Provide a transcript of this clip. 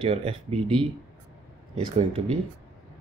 Your FBD is going to be